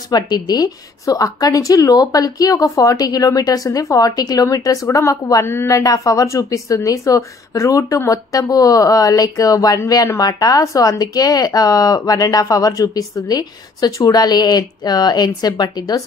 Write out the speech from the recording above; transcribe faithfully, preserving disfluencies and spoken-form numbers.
పట్టిద్ది. సో అక్కడి నుంచి లోపలికి ఒక ఫార్టీ కిలోమీటర్స్ ఉంది. ఫార్టీ కిలోమీటర్స్ కూడా మాకు one and half hour చూపిస్తుంది. సో రూట్ మొత్తము like one way అనమాట. సో అందుకే one and half hour చూపిస్తుంది. సో చూడాలి ఎంతసేపు పట్టిద్దో.